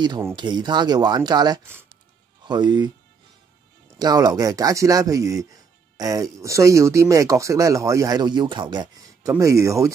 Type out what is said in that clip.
同其他嘅玩家咧去交流嘅。假設咧，譬如需要啲咩角色咧，你可以喺度要求嘅。咁譬如好。